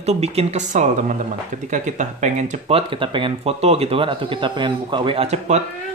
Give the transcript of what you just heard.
Itu bikin kesel teman-teman. Ketika kita pengen cepet, kita pengen foto gitu kan, atau kita pengen buka WA cepet,